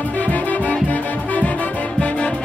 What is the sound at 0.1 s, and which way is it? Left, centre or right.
Music, left.